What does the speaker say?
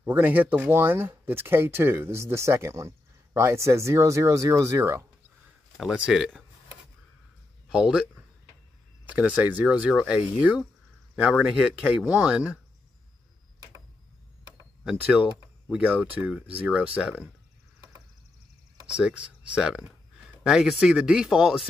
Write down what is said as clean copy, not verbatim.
We're going to hit the one that's K2. This is the second one, right? It says 0000. Now let's hit it. Hold it. It's going to say 00AU. Now we're going to hit K1 until we go to 07. 6, 7. Now you can see the default is